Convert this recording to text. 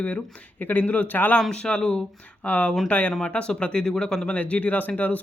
వేరు. ఇక్కడ ఇందులో చాలా అంశాలు ఉంటాయి అన్నమాట. సో ప్రతిదీ కూడా కొంతమంది ఎస్జిటి రాసింటారు.